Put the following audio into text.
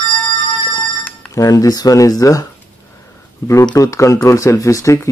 And this one is the Bluetooth control selfie stick.